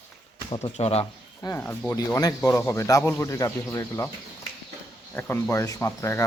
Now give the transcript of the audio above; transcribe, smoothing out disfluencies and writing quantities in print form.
কত চড়া, হ্যাঁ, আর বডি অনেক বড় হবে, ডাবল বডির গাভী হবে এগুলো। এখন বয়স মাত্র 11।